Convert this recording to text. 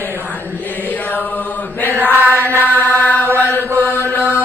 اليوم العنا والقلوب.